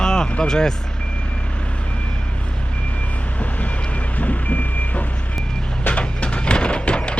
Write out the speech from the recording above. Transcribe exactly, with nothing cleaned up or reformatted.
A, dobrze jest.